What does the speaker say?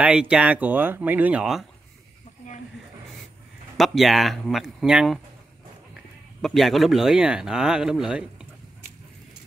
Đây cha của mấy đứa nhỏ. Bắp già mặt nhăn. Bắp già có đốm lưỡi nha, đó có đốm lưỡi.